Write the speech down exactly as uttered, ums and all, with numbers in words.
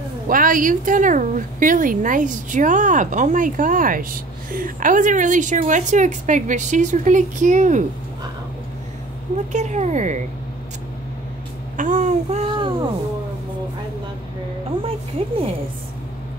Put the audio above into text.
Wow, you've done a really nice job. Oh my gosh. I wasn't really sure what to expect, but she's really cute. Wow. Look at her. Oh, wow. She's adorable. I love her. Oh my goodness.